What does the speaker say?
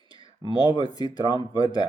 Мови ці Трамп веде.